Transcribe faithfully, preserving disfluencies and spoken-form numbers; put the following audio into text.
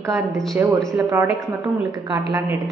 இருந்துச்சு. ஒரு சில ப்ராடக்ட்ஸ் மட்டும் உங்களுக்கு காட்டலான்னு எடுத்து.